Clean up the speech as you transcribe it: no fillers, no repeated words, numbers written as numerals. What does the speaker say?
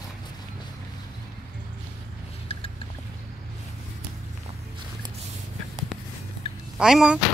Ajmo.